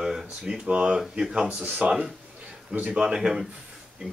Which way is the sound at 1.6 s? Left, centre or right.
Right.